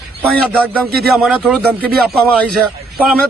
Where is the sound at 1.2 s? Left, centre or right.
Centre.